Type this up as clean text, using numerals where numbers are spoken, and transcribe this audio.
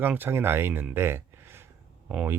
강창이 나 있는데.